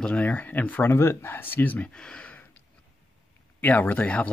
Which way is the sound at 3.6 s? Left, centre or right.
Centre.